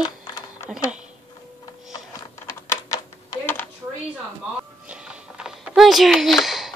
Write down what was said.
Okay. There's trees on Mars. My turn.